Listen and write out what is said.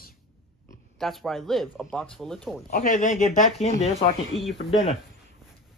That's where I live, a box full of toys. Okay, then get back in there so I can eat you for dinner.